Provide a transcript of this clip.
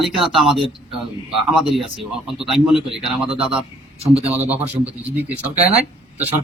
মালিকানা তো আমাদেরই আছে, অন্তত আমি মনে করি, কারণ আমাদের দাদার সম্পত্তি, আমাদের বাবার সম্পত্তি যদি সরকার নাই তো সরকার।